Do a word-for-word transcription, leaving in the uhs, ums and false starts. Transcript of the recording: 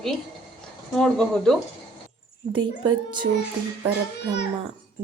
ನೋಡಬಹುದು. ದೀಪಜ್ಯೋತಿ ಪರಬ್ರಹ್ಮ.